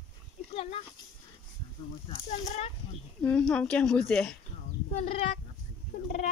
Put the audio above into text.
เพื่อนรัก เพื่อนรัก หอมแก้มกูเจ เพื่อนรัก เพื่อนรัก